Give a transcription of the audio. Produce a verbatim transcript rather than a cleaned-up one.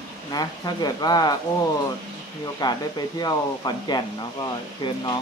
นะ ถ้าเกิดว่าโอ้มีโอกาสได้ไปเที่ยวขอนแก่นเนาะก็เชิญน้อง